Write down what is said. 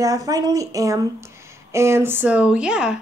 I finally am. And so yeah.